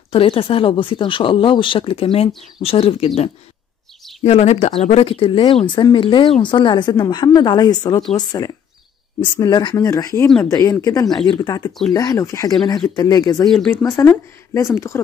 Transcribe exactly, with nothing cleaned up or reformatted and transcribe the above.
طريقتها سهلة وبسيطة ان شاء الله، والشكل كمان مشرف جدا. يلا نبدأ على بركة الله ونسمي الله ونصلي على سيدنا محمد عليه الصلاة والسلام. بسم الله الرحمن الرحيم. مبدئيا كده المقادير بتاعتك كلها لو في حاجة منها في التلاجة زي البيض مثلا لازم تخرج.